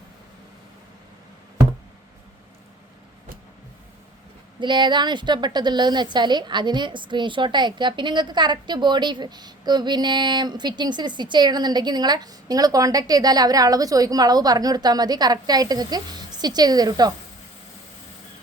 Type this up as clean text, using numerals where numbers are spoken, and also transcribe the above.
ഇതിലേതാണ് ഇഷ്ടപ്പെട്ടതുള്ളതെന്ന് വെച്ചാൽ അതിന് സ്ക്രീൻഷോട്ട് അയക്കുക. പിന്നെ നിങ്ങൾക്ക് കറക്റ്റ് ബോഡി പിന്നെ ഫിറ്റിങ്സിൽ സ്റ്റിച്ച് ചെയ്യണമെന്നുണ്ടെങ്കിൽ നിങ്ങൾ കോൺടാക്ട് ചെയ്താൽ അവർ അളവ് ചോദിക്കുമ്പോൾ അളവ് പറഞ്ഞു കൊടുത്താൽ മതി. കറക്റ്റായിട്ട് നിങ്ങൾക്ക് സ്റ്റിച്ച് ചെയ്ത് തരും കേട്ടോ.